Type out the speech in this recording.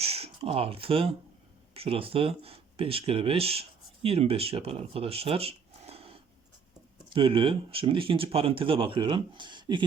Artı şurası 5 kere 5 25 yapar arkadaşlar. Bölü. Şimdi ikinci paranteze bakıyorum. İkinci